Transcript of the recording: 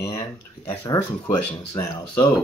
And asking her some questions now. So,